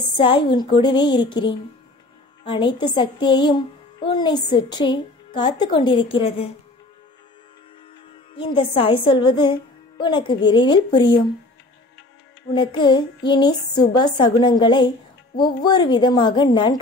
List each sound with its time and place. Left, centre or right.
0.2 s speech: centre
8.4 s speech: centre
12.5 s speech: centre